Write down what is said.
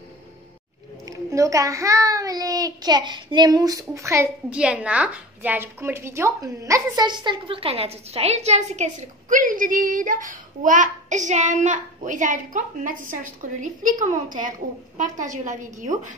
دوكا هامليك les mousses aux fraises ديالنا. إذا عجبكم الفيديو ما تنساوش تشتركوا في القناة وتفعيل الجرس كي يصلكم كل جديد و j'aime. وإذا عجبكم ما تنساوش تقولوا لي في les commentaires و partagez la vidéo.